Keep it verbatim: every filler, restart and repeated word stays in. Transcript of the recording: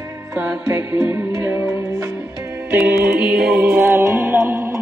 Xa cách nhau tình yêu ngàn năm.